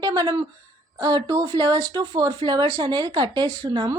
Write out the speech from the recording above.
అంటే మనం 2 flowers to 4 flowers అనేది కట్టేస్తున్నాము.